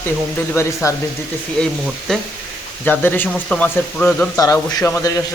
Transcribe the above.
Home delivery service দিতেছি এই মুহূর্তে। যাদের এই সমস্ত মাছের প্রয়োজন তারা অবশ্যই আমাদের কাছে।